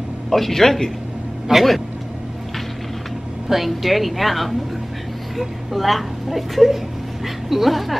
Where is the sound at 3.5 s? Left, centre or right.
Centre.